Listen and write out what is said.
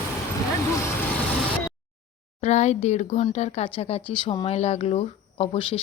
প্রায় 1.5 ঘন্টার কাছাকাছি সময় লাগলো। অবশেষে।